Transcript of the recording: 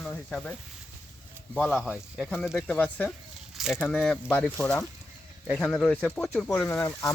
হিসাবে বলা হয়। এখানে দেখতে পাচ্ছেন, এখানে বারি ফোরাম, এখানে রয়েছে প্রচুর পরিমাণে আম।